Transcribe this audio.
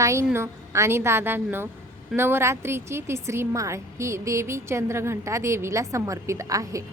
ताईंनो आणि दादांनो, नवरात्रीची तिसरी माळ ही देवी चंद्रघंटा देवीला समर्पित आहे.